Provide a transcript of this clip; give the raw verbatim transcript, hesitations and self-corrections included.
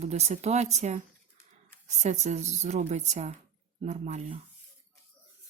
Буде ситуація. Все це зробиться нормально.